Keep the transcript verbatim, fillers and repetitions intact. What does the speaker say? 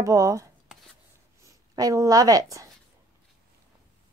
I love it.